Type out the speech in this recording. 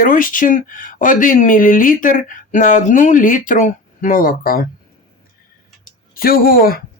Розчин 1 мл на 1 літру молока. Цього